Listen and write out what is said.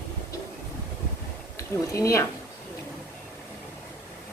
อยู่ที่เนี่ย